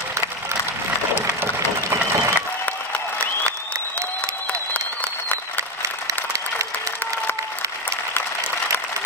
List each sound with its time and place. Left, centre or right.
1.4 s applause: right